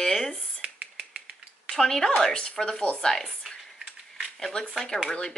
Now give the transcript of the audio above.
Is $20 for the full size. It looks like a really